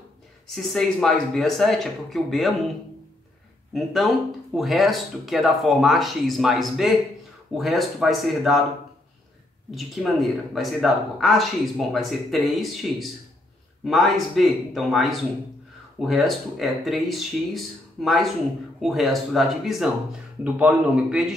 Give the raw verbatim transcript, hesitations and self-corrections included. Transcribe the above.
Se seis mais b é sete, é porque o b é um. Então, o resto, que é da forma ax mais b, o resto vai ser dado de que maneira? Vai ser dado por ax, bom, vai ser três x, mais b, então mais um. O resto é três x mais um. O resto da divisão do polinômio p de